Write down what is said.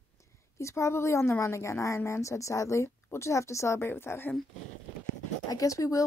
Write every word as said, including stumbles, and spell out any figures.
He's probably on the run again, Iron Man said sadly. We'll just have to celebrate without him. I guess we will.